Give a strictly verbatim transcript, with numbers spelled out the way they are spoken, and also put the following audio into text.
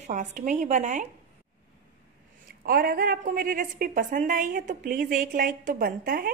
Fast में ही बनाएं। और अगर आपको मेरी रेसिपी पसंद आई है तो प्लीज़ एक लाइक तो बनता है।